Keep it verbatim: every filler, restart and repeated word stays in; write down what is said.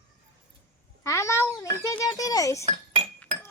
હા માં, હું નીચે જતી રહીશ.